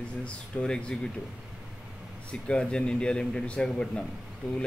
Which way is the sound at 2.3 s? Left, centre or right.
Centre.